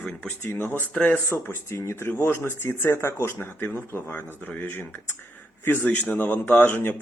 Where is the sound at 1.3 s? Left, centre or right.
Left.